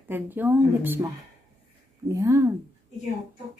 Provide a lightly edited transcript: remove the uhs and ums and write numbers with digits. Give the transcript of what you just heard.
Yung lips mo. Yan. 이게 어떻게.